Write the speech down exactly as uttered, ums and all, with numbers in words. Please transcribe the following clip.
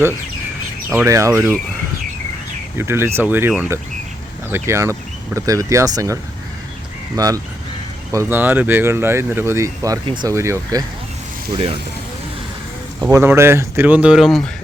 അവിടെ ആ ഒരു യൂട്ടിലിറ്റി സൗകര്യമുണ്ട്. അതൊക്കെയാണ് ഇവിടുത്തെ വ്യത്യാസങ്ങൾ. എന്നാൽ പതിനാല് ബേകളിലായി നിരവധി പാർക്കിംഗ് സൗകര്യമൊക്കെ ഇവിടെയുണ്ട്. അപ്പോൾ നമ്മുടെ തിരുവനന്തപുരം.